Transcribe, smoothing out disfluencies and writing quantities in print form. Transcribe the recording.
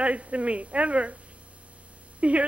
To me, ever. You hear?